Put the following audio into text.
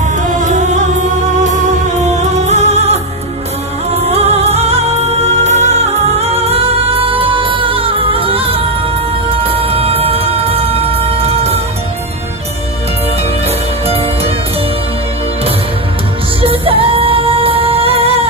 Je t'aime.